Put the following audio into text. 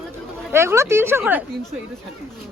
এগুলো 300 করে। 300, এটা 350।